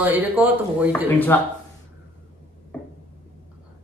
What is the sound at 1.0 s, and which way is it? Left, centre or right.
Speech, centre.